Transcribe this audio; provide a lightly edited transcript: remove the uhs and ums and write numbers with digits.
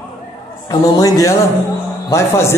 A mamãe dela vai fazer.